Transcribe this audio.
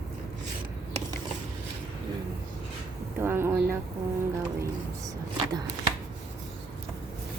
Yan. Ito ang una kong gawin. So, ito.